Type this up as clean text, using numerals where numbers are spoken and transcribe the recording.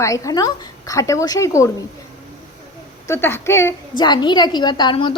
পায়খানাও খাটে বসেই করবি। তো তাকে জানিয়ে রাখি বা তার মতো।